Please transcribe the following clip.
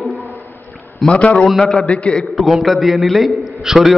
মাথার ওড়নাটা ডেকে একটু ঘোমটা দিয়ে নিলেই শরীয়ত।